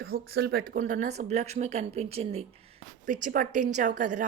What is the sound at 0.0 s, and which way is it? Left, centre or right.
A woman's voice, right.